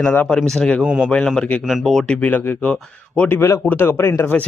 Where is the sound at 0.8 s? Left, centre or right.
Centre.